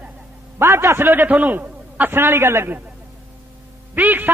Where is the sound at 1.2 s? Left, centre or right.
Right.